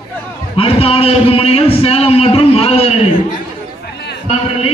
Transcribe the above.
அடுத்த ஆட இருக்கும் அணிகள் சேலம் மற்றும் ஆழ்வாரணி.